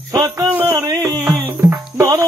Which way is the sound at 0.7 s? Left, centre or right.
Right.